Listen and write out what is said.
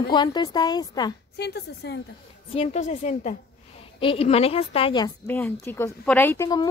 ¿Cuánto está esta? 160. 160. Y manejas tallas. Vean, chicos, por ahí tengo